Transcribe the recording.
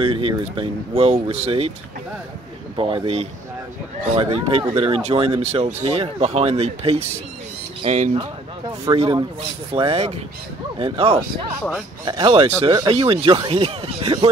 Food here has been well received by the people that are enjoying themselves here behind the peace and freedom flag. And oh, hello, sir. Are you enjoying?